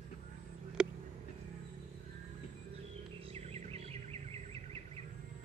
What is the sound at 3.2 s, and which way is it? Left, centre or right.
Bird, centre.